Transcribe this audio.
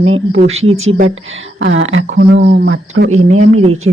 বসিয়েছি, বাট এখনও মাত্র এনে আমি রেখে।